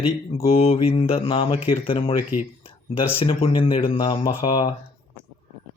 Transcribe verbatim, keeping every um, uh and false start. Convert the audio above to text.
ഗോവിന്ദ നാമകീർത്തനം മുഴക്കി ദർശനപുണ്യം നേടുന്ന മഹാ.